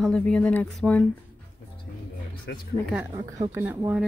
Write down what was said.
Olivia, the next one. $15. That's crazy. I got a coconut water.